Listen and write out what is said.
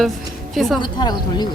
피서. 타라고 돌리고.